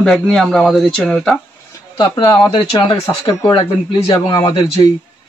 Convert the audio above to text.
bag নিয়ে আমরা আমাদের এই চ্যানেলটা, তো আপনারা আমাদের এই চ্যানেলটাকে সাবস্ক্রাইব করে রাখবেন প্লিজ, এবং আমাদের যেই